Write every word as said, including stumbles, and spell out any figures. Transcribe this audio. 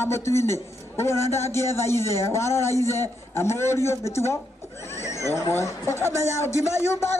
Mũtu-inĩ ũguo na ndangĩetha ithe, warora ithe na mũriũ mĩtugo Ũmwe. Ũkamenya ngima yumaga.